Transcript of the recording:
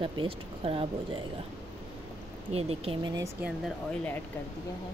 का पेस्ट ख़राब हो जाएगा। ये देखिए, मैंने इसके अंदर ऑयल ऐड कर दिया है।